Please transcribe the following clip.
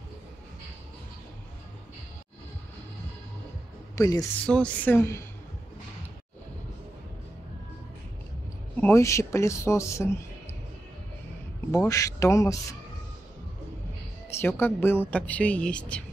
Пылесосы. Моющие пылесосы. Bosch, Томас. Все как было, так все и есть.